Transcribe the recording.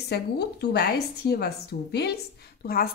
Sehr gut, du weißt hier, was du willst. Du hast